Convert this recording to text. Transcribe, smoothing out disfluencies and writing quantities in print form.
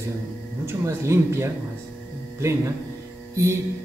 Mucho más limpia, más plena y